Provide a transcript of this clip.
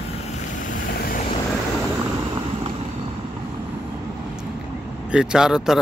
ये चारों तरफ।